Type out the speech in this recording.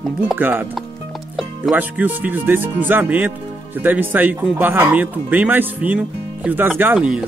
Um bocado. Eu acho que os filhos desse cruzamento já devem sair com um barramento bem mais fino que os das galinhas.